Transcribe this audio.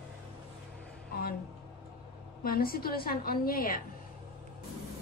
On. Mana sih tulisan onnya ya?